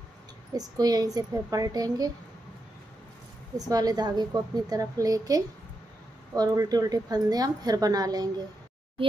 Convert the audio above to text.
इसको यहीं से फिर पलटेंगे, इस वाले धागे को अपनी तरफ लेके और उल्टे उल्टे फंदे हम फिर बना लेंगे। ये।